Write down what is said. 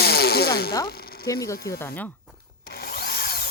기어다닌다? 개미가 기어다녀.